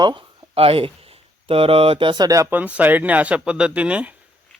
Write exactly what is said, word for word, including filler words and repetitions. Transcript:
आहे. तर त्यासाठी आपण साईडने अशा पद्धतीने.